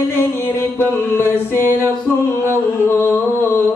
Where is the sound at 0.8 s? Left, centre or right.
Left.